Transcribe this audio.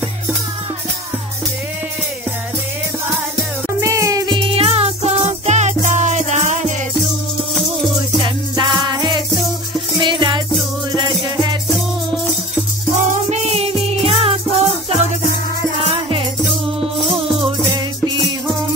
रे अरे बाल मेरी आंखों का तारा है तू, चंदा है तू, मेरा सूरज है तू, ओ मेरी आंखों का तारा है तू, धरती हूँ।